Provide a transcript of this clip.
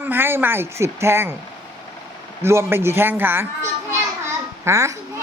ให้มาอีก10แท่ง รวมเป็นกี่แท่งคะ 10แท่งครับ ฮะ